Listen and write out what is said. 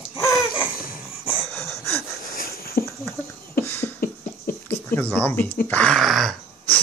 It's like a zombie. Ah!